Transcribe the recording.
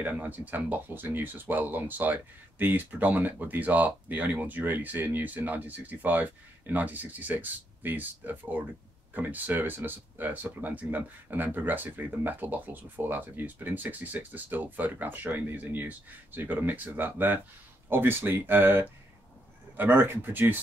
M1910 bottles in use as well alongside these predominant, well, these are the only ones you really see in use in 1965. In 1966, these have already come into service and are supplementing them, and then progressively the metal bottles would fall out of use. But in 66, there's still photographs showing these in use, so you've got a mix of that there. Obviously, American produced.